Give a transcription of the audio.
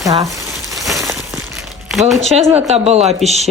Так. Величезна табалапіще.